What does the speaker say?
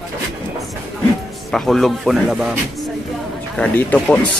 Pahulog po na lababo. Tsaka dito po.